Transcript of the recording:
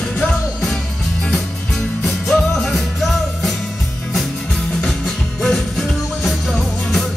Gone. Oh, honey, gone. What you do when you're gone?